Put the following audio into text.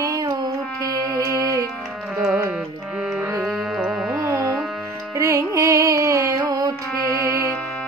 ওঠে, দলগুলি মোর রেঙে ওঠে।